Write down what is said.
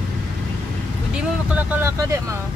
Hindi mo makalaka-laka di ma.